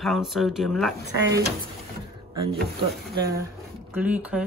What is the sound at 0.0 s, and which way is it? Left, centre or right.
Speech, centre.